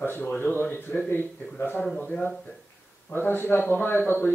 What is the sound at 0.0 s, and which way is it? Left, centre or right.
A man's voice, left.